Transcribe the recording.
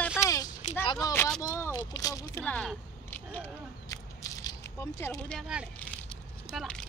अगो बाबो, कुठं घुसला? पंक्चर होऊ द्या गाड्या. चला.